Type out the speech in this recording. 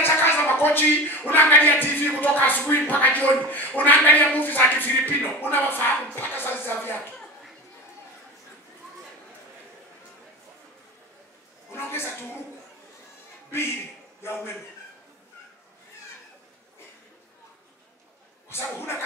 Unachakaza makochi, unaangalia TV kutoka asubuhi mpaka jioni, unaangalia movie za Kifilipino, unawafahamu mpaka saizi za viatu. Unaongeza turuku bili ya umeme kwa sababu huna.